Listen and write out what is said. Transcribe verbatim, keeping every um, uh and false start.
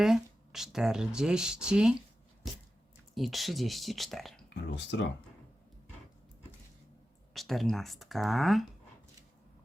czterdzieści i trzydzieści cztery. Lustro. Czternastka.